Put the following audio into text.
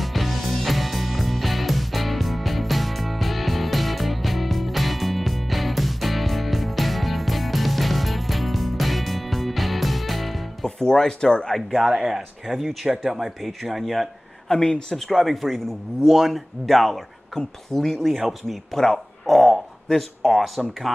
Before I start, I gotta ask, have you checked out my Patreon yet? I mean, subscribing for even $1 completely helps me put out all this awesome content.